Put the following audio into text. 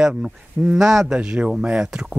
Nada geométrico.